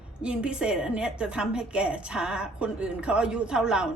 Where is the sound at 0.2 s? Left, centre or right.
Centre.